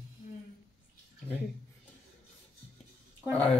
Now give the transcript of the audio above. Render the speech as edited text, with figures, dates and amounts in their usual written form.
Ok. ¿Cuál?